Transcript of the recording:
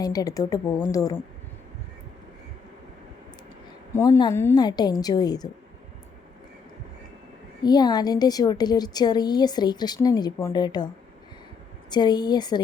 അതിന്റെ അടുത്തോട്ട് പോകും തോറും. മോൻ നന്നായിട്ട് എൻജോയ് ചെയ്തു. ഈ ആലിന്റെ ചുവട്ടിലൊരു ചെറിയ ശ്രീകൃഷ്ണൻ ഇരിപ്പുണ്ട് കേട്ടോ. ചെറിയ.